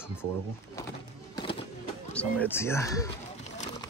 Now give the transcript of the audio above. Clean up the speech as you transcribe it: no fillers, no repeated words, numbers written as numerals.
5 Euro. Was haben wir jetzt hier?